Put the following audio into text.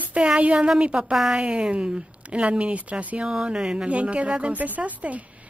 Ayudando a mi papá en la administración, en alguna ¿Y en qué edad empezaste?